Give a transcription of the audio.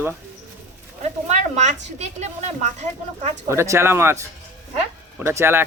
মানে তোমার মাছ দেখলে মনে হয় মাথায় কোনো কাজ করে। ওটা চেলা মাছ। হ্যাঁ, ওটা চেলা।